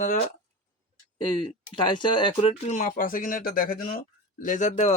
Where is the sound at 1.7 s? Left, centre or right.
Centre.